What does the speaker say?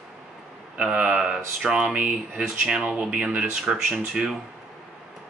Strami, his channel will be in the description too.